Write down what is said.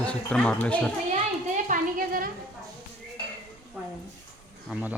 क्षेत्र मार्लेश्वर. इथे या, इथे या, पाणी घ्या जरा. आम्हाला.